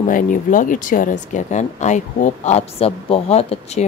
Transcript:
My new vlog, it's your Azkiya Khan. I hope आप सब बहुत अच्छे।